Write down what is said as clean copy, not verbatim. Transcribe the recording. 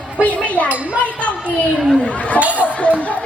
ปีไม่ใหญ่ไม่ต้องกิน ขอขอบคุณ